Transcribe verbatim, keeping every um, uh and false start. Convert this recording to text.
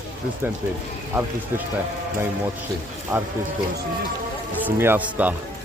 Występy artystyczne najmłodszych artystów z miasta.